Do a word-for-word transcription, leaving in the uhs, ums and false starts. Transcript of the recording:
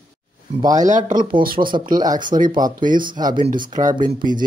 Bilateral posteroseptal accessory pathways have been described in P J.